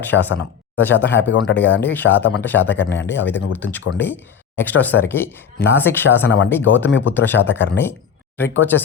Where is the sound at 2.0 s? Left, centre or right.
Left.